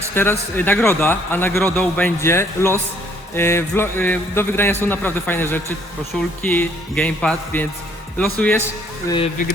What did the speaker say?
Teraz nagroda, a nagrodą będzie los. Do wygrania są naprawdę fajne rzeczy, koszulki, gamepad, więc losujesz,